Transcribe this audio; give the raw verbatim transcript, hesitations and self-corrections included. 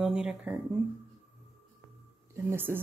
We'll need a curtain. And this is